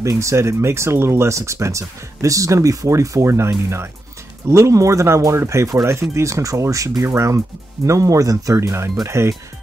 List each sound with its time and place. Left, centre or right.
0.0 s speech: right